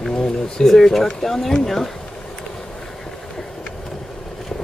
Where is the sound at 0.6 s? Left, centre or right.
Centre.